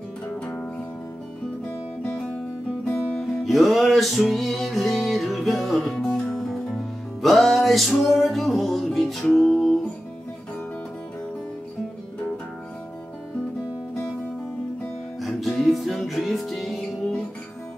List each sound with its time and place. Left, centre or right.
2.0 s music: centre
3.4 s music: centre
15.1 s music: centre